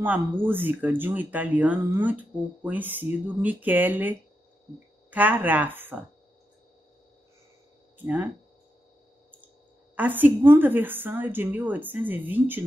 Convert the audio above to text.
Uma música de um italiano muito pouco conhecido, Michele Carafa, né? A segunda versão é de 1829.